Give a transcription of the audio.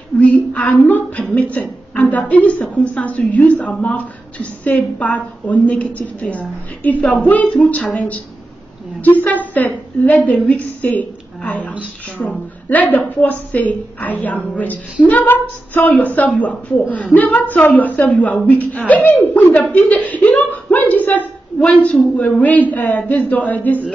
We are not permitted under any circumstance to use our mouth to say bad or negative things. If you are going through challenge, Jesus said, "Let the weak say, I am strong. Let the poor say, I am rich." Never tell yourself you are poor. Never tell yourself you are weak. Even when Jesus went to raise this door, this.